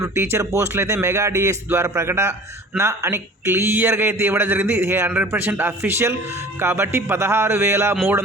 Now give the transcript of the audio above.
Teacher పోస్టులు అయితే mega DSC ద్వారా ప్రకటన అని క్లియర్గా అయితే ఇవ్వడం జరిగింది. ఇది 100% అఫీషియల్ కాబట్టి 16,300.